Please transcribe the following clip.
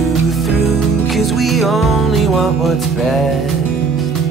Through, 'cause we only want what's best.